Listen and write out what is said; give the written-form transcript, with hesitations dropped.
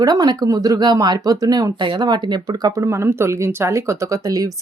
కూడా మనకు ముదురుగా మారిపోతూనే ఉంటాయి కదా! వాటిని ఎప్పటికప్పుడు మనం తొలగించాలి. కొత్త కొత్త లీవ్స్.